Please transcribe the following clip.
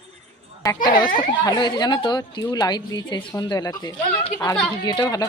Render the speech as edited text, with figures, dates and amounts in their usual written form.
একটা ব্যবস্থা খুব ভালো হয়েছে জানো তো, টিউব লাইট দিয়েছে সন্ধ্যেবেলাতে, আর ভিডিওটা ভালো।